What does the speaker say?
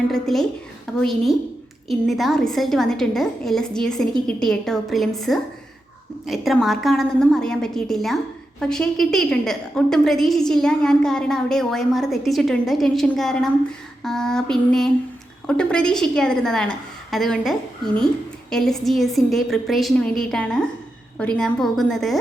ട്രിവാൻഡ്രത്തിലെ. അപ്പോൾ ഇനി ഇന്നിതാ റിസൾട്ട് വന്നിട്ടുണ്ട്. LSGS എനിക്ക് കിട്ടി കേട്ടോ. പ്രിലിംസ് എത്ര മാർക്കാണെന്നൊന്നും അറിയാൻ പറ്റിയിട്ടില്ല, പക്ഷേ കിട്ടിയിട്ടുണ്ട്. ഒട്ടും പ്രതീക്ഷിച്ചില്ല ഞാൻ, കാരണം അവിടെ OMR തെറ്റിച്ചിട്ടുണ്ട് ടെൻഷൻ കാരണം. പിന്നെ ഒട്ടും പ്രതീക്ഷിക്കാതിരുന്നതാണ്. അതുകൊണ്ട് ഇനി LSGSന്റെ പ്രിപ്പറേഷന് വേണ്ടിയിട്ടാണ് ഒരുങ്ങാൻ പോകുന്നത്.